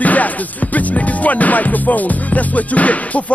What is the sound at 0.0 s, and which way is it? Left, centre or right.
Music, left.